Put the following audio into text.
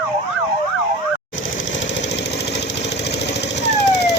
(no speech)